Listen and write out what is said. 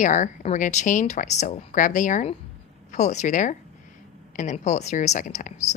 We are, and we're going to chain twice. So grab the yarn, pull it through there, and then pull it through a second time. So